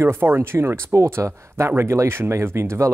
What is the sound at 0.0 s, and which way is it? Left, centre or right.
Speech, right.